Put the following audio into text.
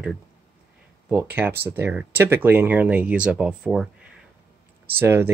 Bolt caps that they're typically in here, and they use up all four. So